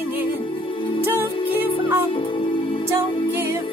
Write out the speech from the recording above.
In. Don't give up, don't give.